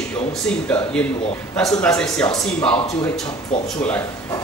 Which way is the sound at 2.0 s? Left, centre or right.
Centre.